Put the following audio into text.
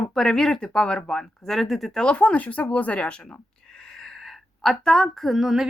Перевірити павербанк, зарядити телефон, щоб все було заряджено. А так, ну, не.